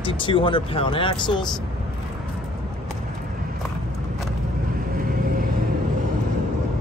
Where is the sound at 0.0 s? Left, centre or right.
Centre.